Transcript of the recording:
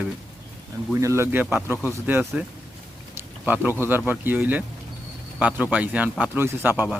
বুইনের লগে পাত্র খুঁজতে আছে। পাত্র খোঁজার পর কি হইলে, পাত্র পাইছে। আর পাত্র হইছে চাপাবাজ।